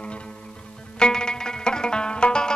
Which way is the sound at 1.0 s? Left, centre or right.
Left.